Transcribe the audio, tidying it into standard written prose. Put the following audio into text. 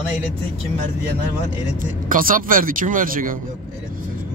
Bana ehliyeti kim verdi diyenler var. Ehliyeti Kasap verdi, kim verecek abi? Yok, ehliyeti çocuk.